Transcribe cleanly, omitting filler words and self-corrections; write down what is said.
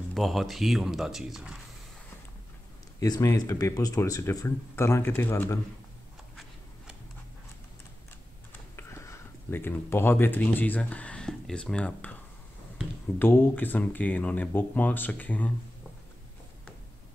बहुत ही उम्दा चीज़ है। इसमें इस पे पेपर्स थोड़े से डिफरेंट तरह के थे गालिबन, लेकिन बहुत बेहतरीन चीज़ है। इसमें आप दो किस्म के इन्होंने बुक मार्क्स रखे हैं।